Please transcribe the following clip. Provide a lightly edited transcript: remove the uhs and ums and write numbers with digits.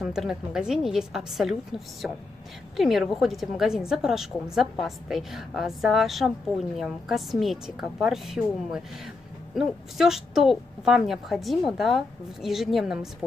Интернет-магазине есть абсолютно все. К примеру, вы ходите в магазин за порошком, за пастой, за шампунем, косметика, парфюмы. Ну, все, что вам необходимо, да, в ежедневном использовании.